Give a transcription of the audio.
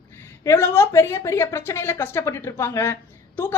எவ்வளவோ பெரிய பெரிய பிரச்சனையில கஷ்டப்பட்டுட்டு இருப்பாங்க. தூக்கம்.